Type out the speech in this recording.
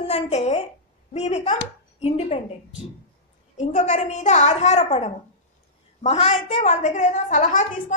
ఉందంటే we become independent, ఇంకొకరి మీద ఆధారపడము. మహా అయితే వాళ్ళ దగ్గర ఏదైనా సలహా తీసుకొని.